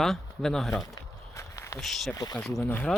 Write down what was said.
Виноград. Ось ще покажу виноград.